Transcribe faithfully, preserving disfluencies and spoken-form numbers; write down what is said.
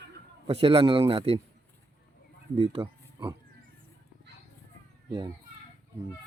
Pasyalan na lang natin. Dito. Oh. Yan. Hmm.